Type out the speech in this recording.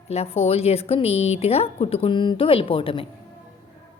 ఇలా ఫోల్డ్ చేసుకుని నీట్గా కుట్టుకుంటూ వెళ్ళిపోవటమే.